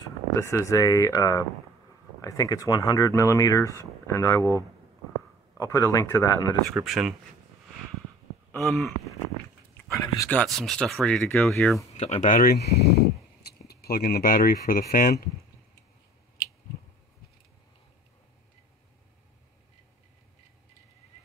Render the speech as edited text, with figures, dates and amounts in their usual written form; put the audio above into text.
This is a, I think it's 100 millimeters, and I'll put a link to that in the description. And I've just got some stuff ready to go here. Got my battery. Let's plug in the battery for the fan.